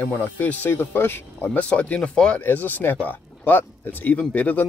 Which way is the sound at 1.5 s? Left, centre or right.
Centre.